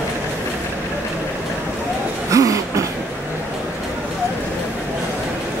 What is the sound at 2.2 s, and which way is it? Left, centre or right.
Throat clearing, right.